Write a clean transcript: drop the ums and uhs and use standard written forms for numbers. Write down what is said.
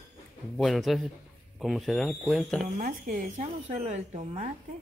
Bueno, entonces, como se dan cuenta, Lo más que echamos solo el tomate.